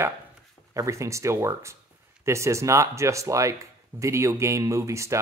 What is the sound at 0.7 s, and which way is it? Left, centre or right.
Speech, right.